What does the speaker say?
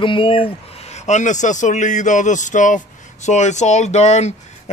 Remove unnecessarily the other stuff. So it's all done.